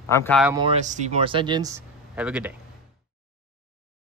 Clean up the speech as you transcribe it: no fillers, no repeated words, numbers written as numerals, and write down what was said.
I'm Kyle Morris, Steve Morris Engines. Have a good day.